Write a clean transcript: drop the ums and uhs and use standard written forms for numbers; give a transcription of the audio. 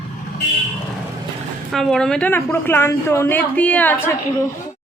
আমার বড় মেয়েটা না পুরো ক্লান্ত, নেতিয়ে আছে পুরো।